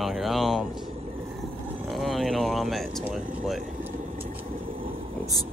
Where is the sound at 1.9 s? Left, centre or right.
Centre.